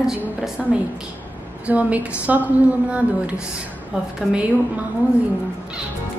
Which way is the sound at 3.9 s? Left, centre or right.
Centre.